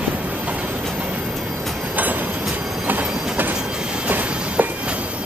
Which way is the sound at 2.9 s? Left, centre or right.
Right.